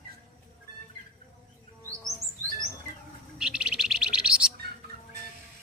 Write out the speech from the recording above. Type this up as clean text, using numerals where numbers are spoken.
(no speech)